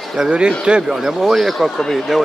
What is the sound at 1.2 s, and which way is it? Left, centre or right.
Speech, centre.